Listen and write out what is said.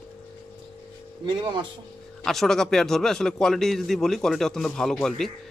Minimum 800। 800 টাকা pair ধরবে। আসলে কোয়ালিটি যদি বলি, কোয়ালিটি অত্যন্ত ভালো কোয়ালিটি।